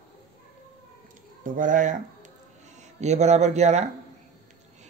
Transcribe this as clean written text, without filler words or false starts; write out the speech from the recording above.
दोबारा आया, ये बराबर 11।